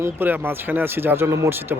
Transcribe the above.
উপরে মাঝখানে আছি, যার জন্য মসজিদটা।